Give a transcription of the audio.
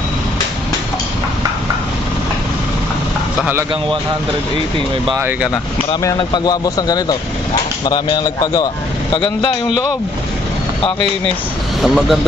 Sa halagang 180, may bahay ka na. Marami ang nagpagawa, boss, ng ganito. Marami ang nagpagawa. Kaganda yung loob. Kakinis. Ang maganda.